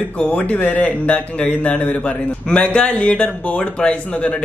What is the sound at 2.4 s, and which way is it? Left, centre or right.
Speech, left.